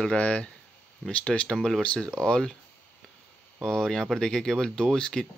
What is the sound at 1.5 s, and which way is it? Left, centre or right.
Speech, centre.